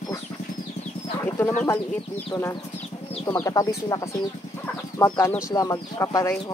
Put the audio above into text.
Tapos, ito namang maliit dito na. Ito magkatabi sila kasi magkano sila, magkapareho.